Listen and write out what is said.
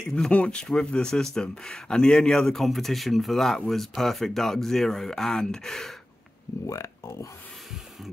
It launched with the system, and the only other competition for that was Perfect Dark Zero, and, well,